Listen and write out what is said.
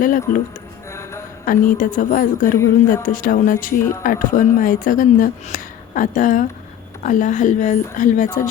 लागलो आणि त्याचा वास घर भरून जातो. श्रावणाची आठवण, मायेचा गंध. आता आला हलव्याचा.